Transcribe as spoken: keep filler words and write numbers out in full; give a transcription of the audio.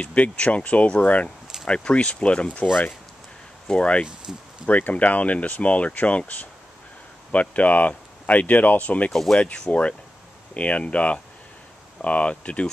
Big chunks over, and I pre-split them before I before I break them down into smaller chunks. But uh, I did also make a wedge for it, and uh, uh, to do.